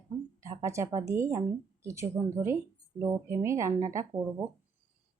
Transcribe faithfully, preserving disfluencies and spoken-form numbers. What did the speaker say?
ঢাকা চাপা দিয়েই আমি কিছুক্ষণ ধরে লো ফ্লেমে রান্নাটা করব।